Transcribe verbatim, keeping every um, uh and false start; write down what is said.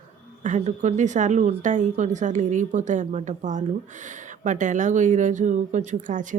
And కొన్నిసార్లు ఉంటాయి, కొన్నిసార్లు ఇరిగిపోతాయి అన్నమాట పాలు. బట్ ఎలాగో ఈరోజు కొంచెం కాచే.